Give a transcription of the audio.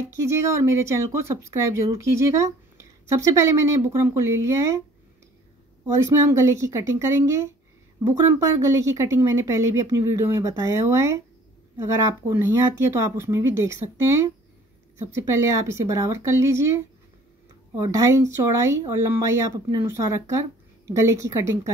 कीजिएगा और मेरे चैनल को सब्सक्राइब जरूर कीजिएगा। सबसे पहले मैंने बुकरम को ले लिया है और इसमें हम गले की कटिंग करेंगे। बुकरम पर गले की कटिंग मैंने पहले भी अपनी वीडियो में बताया हुआ है, अगर आपको नहीं आती है तो आप उसमें भी देख सकते हैं। सबसे पहले आप इसे बराबर कर लीजिए और 2.5 इंच चौड़ाई और लंबाई आप अपने अनुसार रखकर गले की कटिंग कर।